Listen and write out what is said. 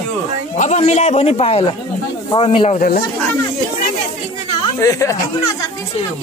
अब मिलायो भने पायो ल, अब मिलाउँदा ल।